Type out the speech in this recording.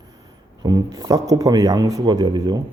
그럼 싹 곱하면 양수가 돼야 되죠.